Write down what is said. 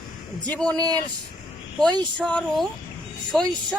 জীবনের কৈশোর ও শৈশব।